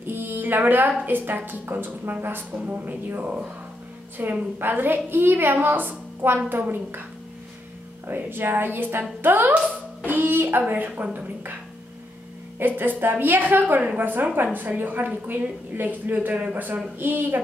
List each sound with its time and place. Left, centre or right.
0.0 s music: right
1.0 s a woman's voice: right
2.5 s a woman's voice: right
4.2 s a woman's voice: right
8.1 s a woman's voice: right
10.0 s music: right
11.0 s a woman's voice: right
12.5 s a woman's voice: right